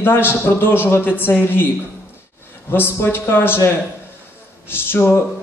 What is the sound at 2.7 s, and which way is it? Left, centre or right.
Speech, left.